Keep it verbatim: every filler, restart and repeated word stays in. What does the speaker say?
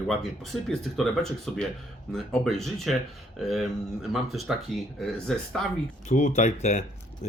Ładnie posypię. Z tych torebeczek sobie obejrzycie. Mam też taki zestawik. Tutaj te